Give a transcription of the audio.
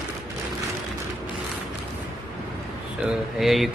So here you